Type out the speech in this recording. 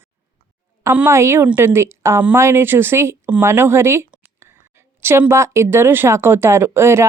అమ్మాయి ఉంటుంది. ఆ అమ్మాయిని చూసి మనోహరి, చెంబ ఇద్దరూ షాక్ అవుతారు.